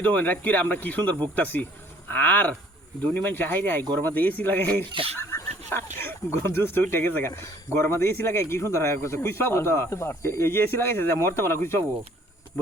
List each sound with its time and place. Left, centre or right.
0.0 s speech: centre